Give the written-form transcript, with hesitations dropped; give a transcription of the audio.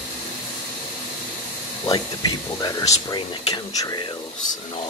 Like the people that are spraying the chemtrails and all.